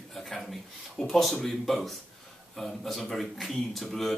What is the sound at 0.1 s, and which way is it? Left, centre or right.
Speech, centre.